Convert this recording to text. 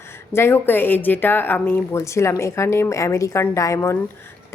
যাই হোক, এই যেটা আমি বলছিলাম, এখানে আমেরিকান ডায়মন্ড।